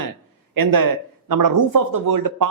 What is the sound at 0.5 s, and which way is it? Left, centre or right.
Speech, right.